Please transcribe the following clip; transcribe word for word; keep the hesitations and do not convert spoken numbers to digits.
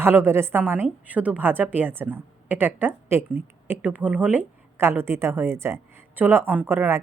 ভালো বেরেস্তা মানে শুধু ভাজা পেঁয়াজ না, এটা একটা টেকনিক। একটু ভুল হলেই কালো তিতা হয়ে যায়। চুলা অন করার আগে।